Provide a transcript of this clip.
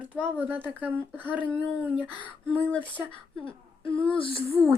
2, вона така гарнюня, мила вся, милозвучна.